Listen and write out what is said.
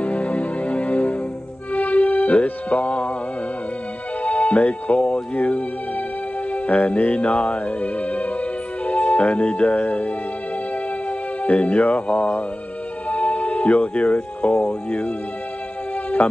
This farm may call you any night, any day. In your heart, you'll hear it call you.